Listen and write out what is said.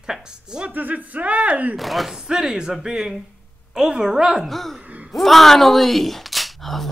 Texts. What does it say? Our cities are being overrun. Finally!